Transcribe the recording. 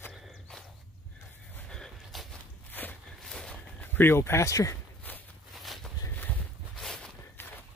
Pretty old pasture.